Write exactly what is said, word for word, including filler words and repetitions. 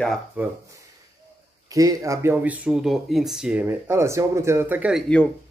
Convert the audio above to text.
Cup che abbiamo vissuto insieme. Allora, siamo pronti ad attaccare. Io